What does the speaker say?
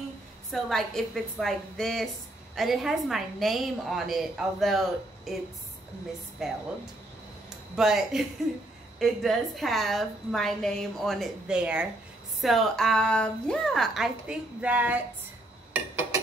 So like if it's like this, and it has my name on it, although it's misspelled, but it does have my name on it there. So yeah, I think that